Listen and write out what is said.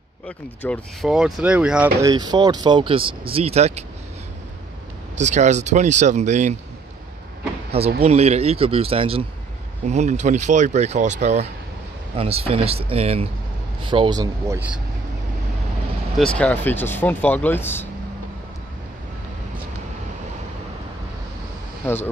Welcome to Joe Duffy Ford. Today we have a Ford Focus Zetec. This car is a 2017, has a 1 litre EcoBoost engine, 125 brake horsepower, and is finished in frozen white. This car features front fog lights, has a